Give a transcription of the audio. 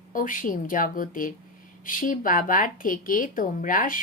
অসীম জগতের। শিব বাবার থেকে তোমরা।